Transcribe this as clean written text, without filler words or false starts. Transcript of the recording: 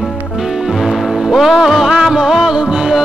Oh, I'm all aglow.